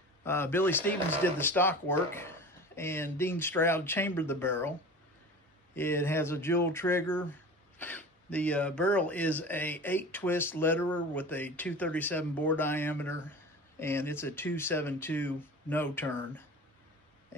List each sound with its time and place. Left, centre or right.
0.2 s speech: centre
5.8 s speech: centre